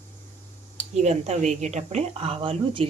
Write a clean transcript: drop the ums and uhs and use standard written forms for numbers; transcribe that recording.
ఇవంతా వేగేటప్పుడే ఆవాలు,